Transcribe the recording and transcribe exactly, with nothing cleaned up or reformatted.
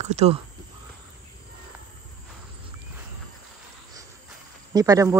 Aku tu. Ni padang bola.